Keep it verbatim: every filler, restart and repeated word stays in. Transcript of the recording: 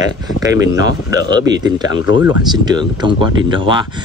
Cây mình nó đỡ bị tình trạng rối loạn sinh trưởng trong quá trình ra hoa.